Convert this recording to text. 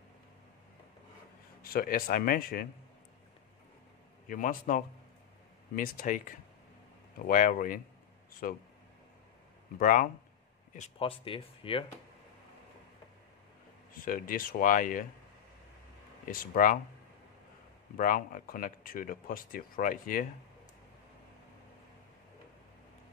So as I mentioned, you must not mistake wiring. So brown is positive here. So this wire is brown. Brown I connect to the positive right here.